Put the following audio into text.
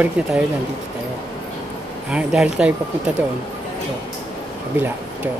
Balik na tayo, nandito tayo. Dahil tayo papunta doon, ito, kabila, ito.